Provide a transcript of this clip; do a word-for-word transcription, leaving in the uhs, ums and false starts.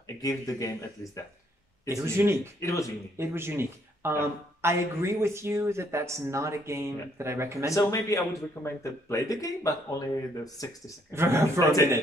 It gave the game at least that. It was unique. It was unique. It was unique. Um, I agree with you that that's not a game Yeah. that I recommend. So maybe I would recommend to play the game, but only the sixty seconds. For a minute.